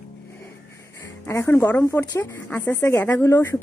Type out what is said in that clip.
আর এখন গরম পড়ছে, আস্তে আস্তে গাঁদাগুলোও।